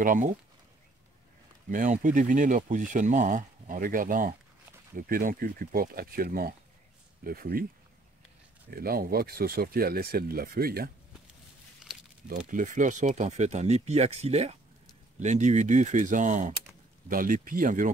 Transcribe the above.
Rameaux, mais on peut deviner leur positionnement, hein, en regardant le pédoncule qui porte actuellement le fruit. Et là, on voit qu'ils sont sortis à l'aisselle de la feuille, hein. Donc les fleurs sortent en fait en épi axillaire, l'individu faisant dans l'épi environ